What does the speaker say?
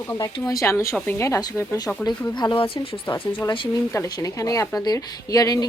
Welcome back to my channel Shopping Guide. আশা করি আপনারা সকলেই খুবই ভালো আছেন, সুস্থ আছেন। চলে আসি মিম কালেকশন। এখানে আপনাদের ইয়ার এন্ডিং।